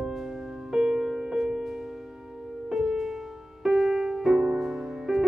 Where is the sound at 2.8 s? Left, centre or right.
Centre.